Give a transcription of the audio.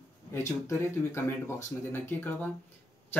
याची उत्तरे तुम्ही कमेंट बॉक्समध्ये नक्की कळवा.